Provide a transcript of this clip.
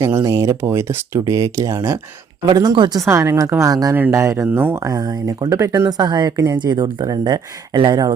ഞങ്ങൾ നേരെ പോയത് സ്റ്റുഡിയോയ്ക്കാണ്. അവിടെ നിന്നും കുറച്ച് സാധനങ്ങളൊക്കെ വാങ്ങാനുണ്ടായിരുന്നു. എന്നെക്കൊണ്ട് പറ്റുന്ന സഹായമൊക്കെ ഞാൻ ചെയ്തു കൊടുത്തിട്ടുണ്ട്. എല്ലാവരും.